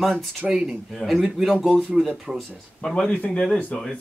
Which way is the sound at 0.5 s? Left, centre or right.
Centre.